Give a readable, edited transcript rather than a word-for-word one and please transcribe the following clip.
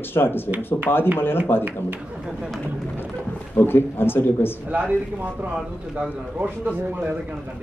Extra artist വേണം. So പാതി മലയാളം, പാതി Tamil. Okay, answer your question. അല്ല, ആ രീതിക്ക് മാത്രം ആളുകൾ ചിന്താഗതിയാണ്. റോഷന്റെ സിനിമകൾ ഏതൊക്കെയാണ്?